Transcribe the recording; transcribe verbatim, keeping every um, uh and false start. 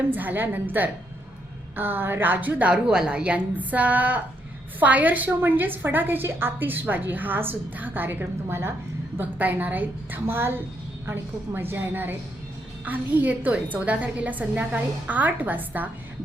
झाल्यानंतर अ, राजू दारूवाला यांचा fire show म्हणजेच फटाक्याची आतिषबाजी हा सुद्धा कार्यक्रम तुम्हाला बघता येणार आहे. धमाल आणि खूप मजा येणार आहे. आम्ही येतोय चौदा तारखेला संध्याकाळी आठ वाजता.